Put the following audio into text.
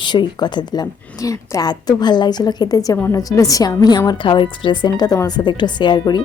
কথা দিলাম। তো এত ভালো লাগছিলো খেতে যে মনে হচ্ছিলো যে আমি আমার খাওয়ার এক্সপ্রেশনটা তোমাদের সাথে একটু শেয়ার করি।